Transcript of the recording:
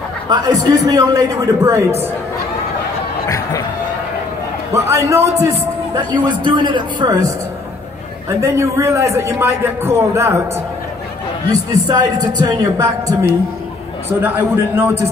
Excuse me, young lady with the braids. But I noticed that you was doing it at first, and then you realized that you might get called out. You decided to turn your back to me so that I wouldn't notice.